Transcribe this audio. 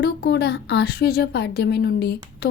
కూడా ఆశ్వయుజ పాడ్యమి నుండి.